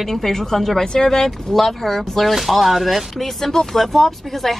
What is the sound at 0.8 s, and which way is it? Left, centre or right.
Speech, left.